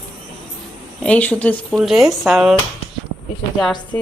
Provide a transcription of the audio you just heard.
এই শুধু school dress আর কিছু জার্সি।